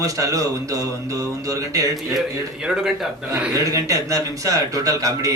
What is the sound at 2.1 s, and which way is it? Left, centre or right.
Speech, centre.